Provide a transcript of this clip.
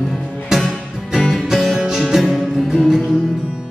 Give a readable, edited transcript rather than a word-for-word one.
She done me good.